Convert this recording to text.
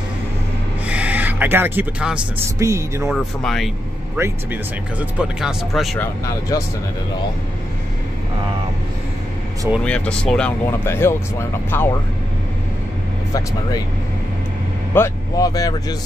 I got to keep a constant speed in order for my rate to be the same, because it's putting a constant pressure out and not adjusting it at all. So when we have to slow down going up that hill because we don't have enough power, it affects my rate. But law of averages.